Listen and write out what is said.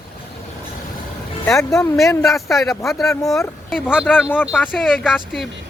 একদম মেন রাস্তা এটা ভদ্রার মোড়। এই ভদ্রার মোড় পাশে এই গাছটি।